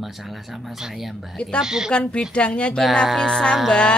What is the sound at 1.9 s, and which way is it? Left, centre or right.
Speech, centre.